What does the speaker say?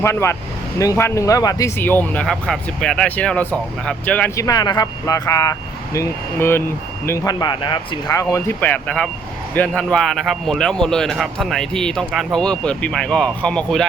1,000 วัตต์ 1,100 วัตต์ที่ 4 โอห์มนะครับขับ 18 ได้channel ละ2นะครับ เจอกันคลิปหน้านะครับ ราคา 11,000 บาทนะครับ สินค้าของวันที่ 8 นะครับ เดือนธันวานะครับ หมดแล้วหมดเลยนะครับ ท่านไหนที่ต้องการ power เปิดปีใหม่ก็เข้ามาคุยได้